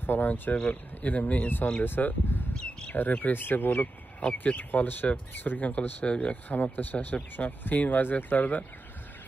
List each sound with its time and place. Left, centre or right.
0.0 s speech: left
0.7 s speech: left
6.0 s speech: left
6.5 s speech: left